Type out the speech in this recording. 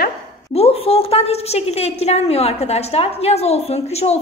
Bu soğuktan hiçbir şekilde etkilenmiyor arkadaşlar. Yaz olsun, kış olsun.